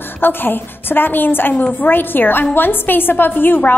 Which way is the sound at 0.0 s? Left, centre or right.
Left.